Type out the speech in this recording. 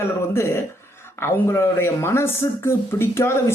வந்து அவங்களுடைய மனசுக்கு பிடிக்காத.